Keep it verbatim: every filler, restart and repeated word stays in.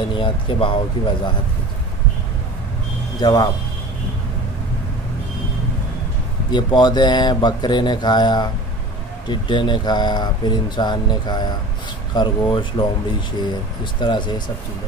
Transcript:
मादनियात के बहाव की वजाहत कीजिए। जवाब, ये पौधे हैं, बकरे ने खाया, टिड्डे ने खाया, फिर इंसान ने खाया, खरगोश, लोमड़ी, शेर, इस तरह से सब चीज़ें।